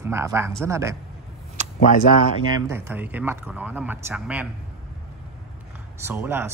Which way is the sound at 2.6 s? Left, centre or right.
Centre.